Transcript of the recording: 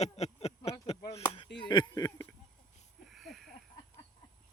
Master bottle tea.